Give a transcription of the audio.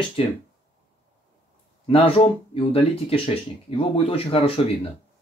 Ножом и удалите кишечник. Его будет очень хорошо видно.